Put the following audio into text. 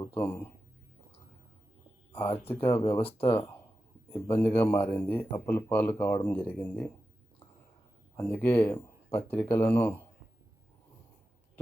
ప్రభుత్వం ఆర్థిక వ్యవస్థ ఇబ్బందిగా మారింది, అప్పుల పాలు కావడం జరిగింది. అందుకే పత్రికలను.